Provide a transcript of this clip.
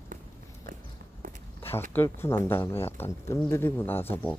다 끓고 난 다음에 약간 뜸들이고 나서 먹.